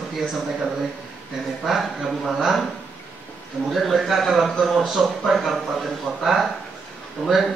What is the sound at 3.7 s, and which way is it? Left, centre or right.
Speech, centre.